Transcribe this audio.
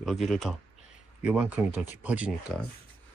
여기를 더 요만큼이 더 깊어지니까.